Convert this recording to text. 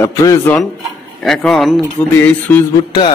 প্রয়োজন। এখন যদি এই সুইচ বোর্ডটা